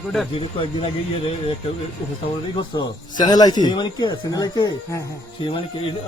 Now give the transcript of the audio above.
যিনি কয়েকদিন আগে ইয়ে একটা উপস্থাপনা করছো চ্যানেল আইছি। সেই মানে কে চ্যানেল আইতে? হ্যাঁ হ্যাঁ। সেই মানে কে?